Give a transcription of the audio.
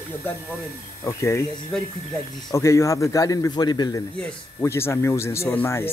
Your garden already. Okay. Yes, it's very quick like this. Okay, you have the garden before the building. Yes. Which is amusing, so nice.